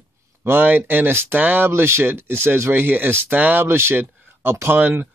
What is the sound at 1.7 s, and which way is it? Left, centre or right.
Speech, right.